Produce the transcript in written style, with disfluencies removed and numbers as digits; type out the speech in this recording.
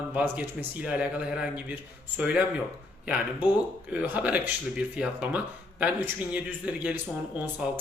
Vazgeçmesiyle alakalı herhangi bir söylem yok. Yani bu haber akışlı bir fiyatlama. Ben 3700'leri gelirse ons.